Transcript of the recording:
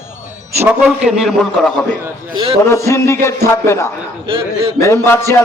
সকলকে নির্মূল করা হবে, কোনো সিন্ডিকেট থাকবে না। Member chair.